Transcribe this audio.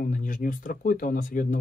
На нижнюю строку. Это у нас идет.